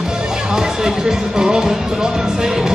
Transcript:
I can't see Christopher Robin, but I can see.